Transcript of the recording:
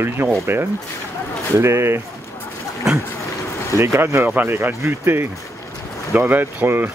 L'Union européenne, les graines, enfin les graines mutées doivent être